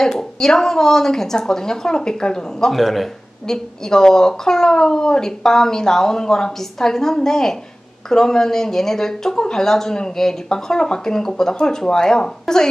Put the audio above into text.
빼고. 이런 거는 괜찮거든요. 컬러 빛깔 도는 거. 네네. 이거 컬러 립밤이 나오는 거랑 비슷하긴 한데 그러면은 얘네들 조금 발라주는 게 립밤 컬러 바뀌는 것보다 훨 좋아요. 그래서.